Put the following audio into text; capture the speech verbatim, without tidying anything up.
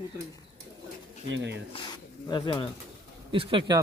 ये अंग्रेज वैसे होने। इसका क्या?